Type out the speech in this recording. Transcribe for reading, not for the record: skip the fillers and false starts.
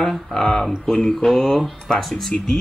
Cunco, Pasig City.